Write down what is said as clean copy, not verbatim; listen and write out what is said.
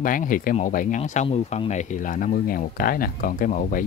Bán thì cái mẫu bẫy ngắn 60 phân này thì là 50.000 một cái nè, còn cái mẫu bẫy.